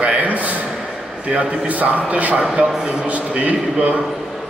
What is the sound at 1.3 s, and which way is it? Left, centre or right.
A man's voice, right.